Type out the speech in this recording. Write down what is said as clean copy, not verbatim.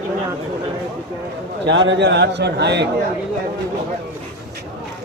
4860.